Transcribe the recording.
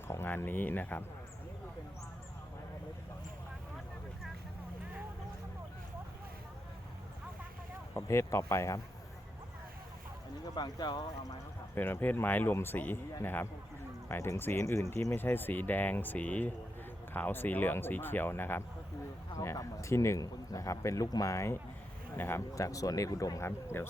ของงานนี้นะครับ ประเภทต่อไปครับ อันนี้ก็บางเจ้าเขาเอาไม้เขากลับ เป็นประเภทไม้รวมสีนะครับ หมายถึงสีอื่นๆที่ไม่ใช่สีแดง สีขาวสีเหลืองสีเขียวนะครับเนี่ยที่1นะครับเป็นลูกไม้นะครับ จากสวนเอกอุดมครับเดี๋ยว